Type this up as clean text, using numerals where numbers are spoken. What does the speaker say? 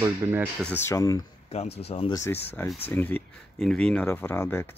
Bemerkt, dass es schon ganz was anderes ist als in Wien oder Vorarlberg.